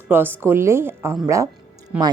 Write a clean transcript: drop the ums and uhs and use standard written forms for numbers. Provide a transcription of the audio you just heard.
Cross করলেই আমরা।